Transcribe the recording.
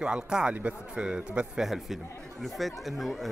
على القاعة اللي تبث فيها الفيلم. Le fait انه.